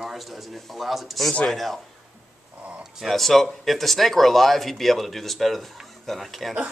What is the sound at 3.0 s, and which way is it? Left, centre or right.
Speech, centre.